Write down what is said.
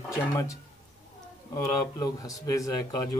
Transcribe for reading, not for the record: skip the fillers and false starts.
चम्मच, और आप लोग हस्बे ज़ायका जो।